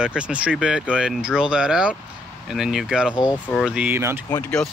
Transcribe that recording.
Christmas tree bit, go ahead and drill that out, and then you've got a hole for the mounting point to go